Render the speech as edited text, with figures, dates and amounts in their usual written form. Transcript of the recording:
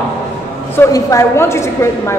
So if I want you to create my